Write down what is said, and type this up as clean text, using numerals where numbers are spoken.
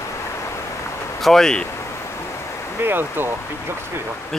かわいい。目合うと威嚇してくるよ。